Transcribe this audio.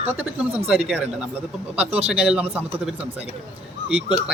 സമത്വത്തെ പറ്റി നമ്മൾ സംസാരിക്കാറുണ്ട്. നമ്മളതിപ്പം 10 വർഷം കഴിഞ്ഞാൽ നമ്മൾ സമത്വത്തെ പറ്റി സംസാരിക്കും. ഈക്വൽ.